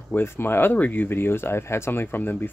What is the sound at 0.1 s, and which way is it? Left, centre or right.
Speech, left.